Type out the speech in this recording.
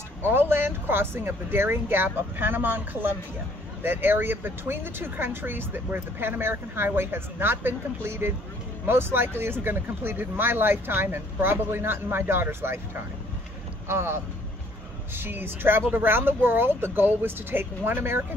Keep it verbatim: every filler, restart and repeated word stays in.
All land crossing of the Darien Gap of Panama and Colombia, that area between the two countries that where the Pan American Highway has not been completed, most likely isn't gonna complete it in my lifetime and probably not in my daughter's lifetime. Um, she's traveled around the world. The goal was to take one American